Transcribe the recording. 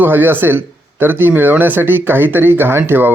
हवी असेल तर ती मिळवण्यासाठी काहीतरी गहाण ठेवावं.